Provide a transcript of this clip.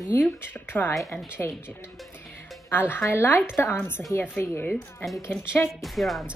You try and change it. I'll highlight the answer here for you and you can check if your answer